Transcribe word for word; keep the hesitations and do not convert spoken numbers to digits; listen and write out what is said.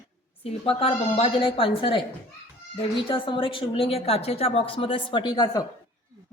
शिल्पकार बंबाजी नाईक पानसरे. देवीच्या समोर एक शिवलिंग आहे काचेच्या बॉक्समध्ये स्फटिकाचं.